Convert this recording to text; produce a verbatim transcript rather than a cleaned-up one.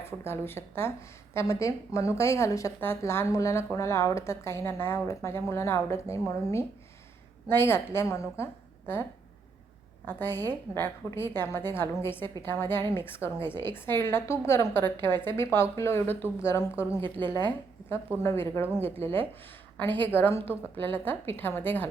Dry fruit घालू शकता, त्यामध्ये मनुकाही घालू शकतात. लहान मुलांना कोणाला आवडतात, काहींना नाही आवडत. माझ्या मुलांना आवडत नाही म्हणून मी नाही घातल्या मनुका. तर आता हे ड्रायफ्रूटही त्यामध्ये घालून घ्यायचं आहे पिठामध्ये आणि मिक्स करून घ्यायचं आहे. एक साईडला तूप गरम करत ठेवायचं आहे. मी पाव किलो एवढं तूप गरम करून घेतलेलं आहे, इथं पूर्ण विरघळवून घेतलेलं आहे आणि हे गरम तूप आपल्याला आता पिठामध्ये घालून.